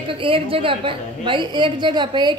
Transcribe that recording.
एक जगह पे भाई, एक जगह पे एक।